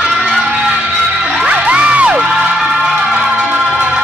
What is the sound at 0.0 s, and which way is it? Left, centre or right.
Music, centre.